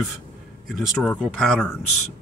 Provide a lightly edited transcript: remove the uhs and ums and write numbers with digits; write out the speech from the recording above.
In historical patterns.